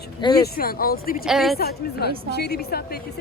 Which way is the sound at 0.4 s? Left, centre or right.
Left.